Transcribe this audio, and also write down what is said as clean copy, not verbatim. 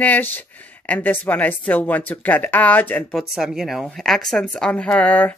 And this one I still want to cut out and put some, you know, accents on her.